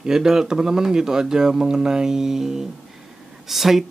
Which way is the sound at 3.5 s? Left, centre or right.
Centre.